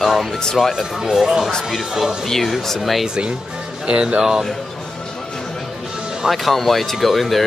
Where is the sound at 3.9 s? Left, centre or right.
Right.